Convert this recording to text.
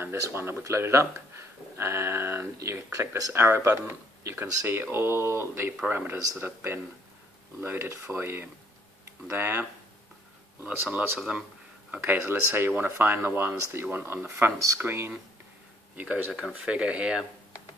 And this one that we've loaded up, and you click this arrow button, you can see all the parameters that have been loaded for you there. Lots and lots of them. Okay, so let's say you want to find the ones that you want on the front screen. You go to configure here.